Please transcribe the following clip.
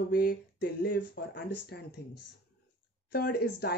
Way they live or understand things. Third is